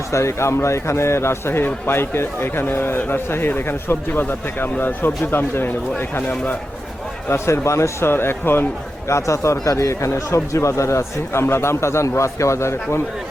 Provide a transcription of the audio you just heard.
তারিখ। আমরা এখানে রাজশাহীর পাইকে এখানে রাজশাহীর এখানে সবজি বাজার থেকে আমরা সবজির দাম জেনে নেব। এখানে আমরা রাজশাহীর বানেশ্বর এখন কাঁচা তরকারি এখানে সবজি বাজারে আছি। আমরা দামটা জানবো আজকে বাজারে কোন